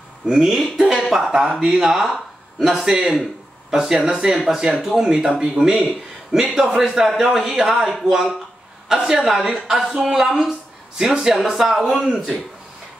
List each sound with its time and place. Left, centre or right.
0.3 s a woman's voice: centre